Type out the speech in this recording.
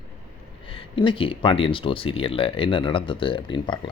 இன்றைக்கி பாண்டியன் ஸ்டோர் சீரியலில் என்ன நடந்தது அப்படின்னு பார்க்கலாம்.